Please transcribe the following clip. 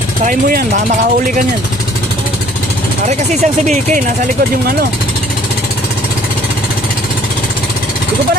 Try mo yan, baka makahuli ka niyan. Pare kasi siyang si BK, nasa likod yung ano. Hindi ko pa.